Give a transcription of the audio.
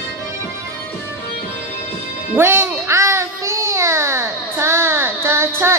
Win Alfia. Cha cha cha.